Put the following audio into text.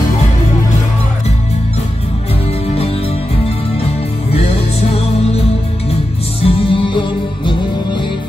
Every time I look and see your love.